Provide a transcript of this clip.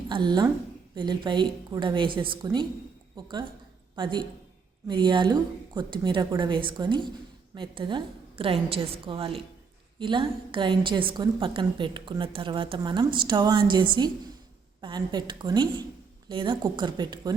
అల్లం, వెల్లుల్లిపాయ కూడా వేసేసుకుని ఒక 10 మిరియాలు, కొత్తిమీర కూడా వేసుకొని మెత్తగా గ్రైండ్ చేసుకోవాలి. ఇలా గ్రైండ్ చేసుకొని పక్కన పెట్టుకున్న తర్వాత మనం స్టవ్ ఆన్ చేసి ప్యాన్ పెట్టుకొని లేదా కుక్కర్ పెట్టుకొని.